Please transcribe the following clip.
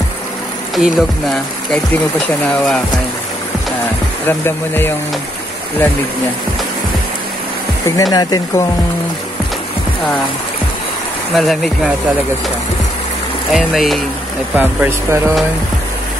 Ilog na, kahit di mo pa siya nahawakan. Ramdam mo na yung lamig niya. Tignan natin kung malamig nga talaga siya. Ayan, may pampers pa ron.